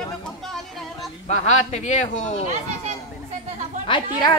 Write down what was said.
Bájate, viejo. Ay, tira.